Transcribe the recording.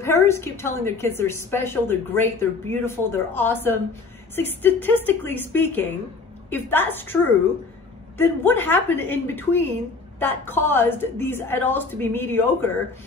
Parents keep telling their kids they're special, they're great, they're beautiful, they're awesome. It's like, statistically speaking, if that's true, then what happened in between that caused these adults to be mediocre?